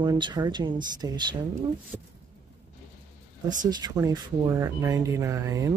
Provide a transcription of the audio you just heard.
One charging station. This is $24.99.